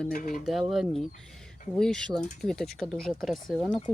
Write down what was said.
Не вийде, але ні. Вийшла. Квіточка дуже красива. Ну,